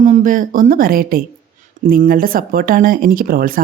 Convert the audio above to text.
മുമ്പ് ഒന്ന് പറയട്ടെ, നിങ്ങളുടെ സപ്പോർട്ടാണ് എനിക്ക് പ്രോത്സാഹനം.